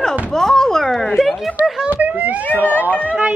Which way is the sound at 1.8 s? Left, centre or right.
Right.